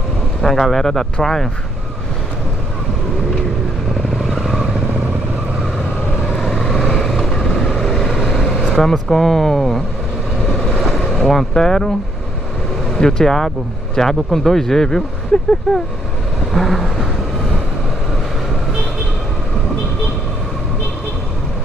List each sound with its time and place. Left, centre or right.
0.4 s speech: centre
6.5 s vehicle: centre
8.5 s vehicle: centre
9.1 s speech: centre
10.8 s vehicle: centre
11.5 s speech: centre
12.9 s speech: centre
16.5 s vehicle: centre